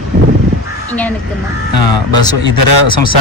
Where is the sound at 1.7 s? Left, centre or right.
Left.